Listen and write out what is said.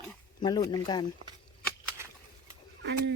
มาลุ้นนำกัน อัน